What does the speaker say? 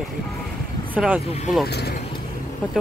Сразу в блок. Потом.